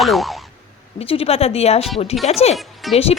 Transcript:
চলো বিচুটি পাতা দিয়ে আসবো, ঠিক আছে? বেশি।